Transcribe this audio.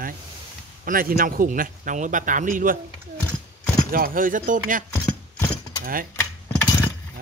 Đấy. Con này thì nòng khủng này, nòng 38 ly luôn. Giò hơi rất tốt nhá. Đấy.